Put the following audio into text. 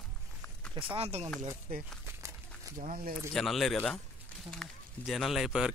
ప్రశాంతంగా ఉంది, జనం లేరు. జనం లేరు కదా, జనాలు అయిపోయారు.